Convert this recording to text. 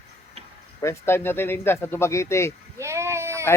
First time natin Linda sa Dumaguete. Yay!